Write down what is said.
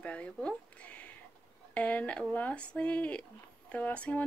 Valuable. And lastly, the last thing I want